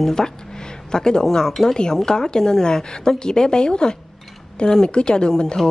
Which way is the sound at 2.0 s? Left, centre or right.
Left.